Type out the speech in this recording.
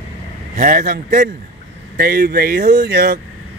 Hệ thần kinh, tỳ vị hư nhược.